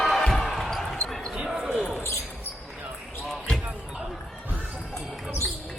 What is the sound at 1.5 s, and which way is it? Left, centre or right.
Basketball bounce, centre.